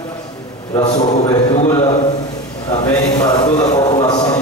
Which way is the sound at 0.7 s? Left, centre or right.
Left.